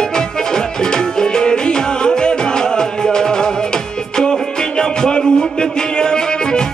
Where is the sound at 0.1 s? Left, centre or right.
Centre.